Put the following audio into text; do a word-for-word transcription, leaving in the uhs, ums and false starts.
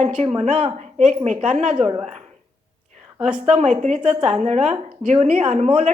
मनं एकमेकांना जोडवा. असतं मैत्रीचं चांदणं जीवनी अनमोल.